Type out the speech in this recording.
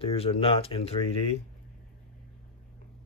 These are not in 3D.